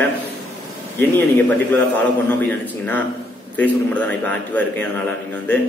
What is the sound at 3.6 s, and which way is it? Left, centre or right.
A man's voice, centre.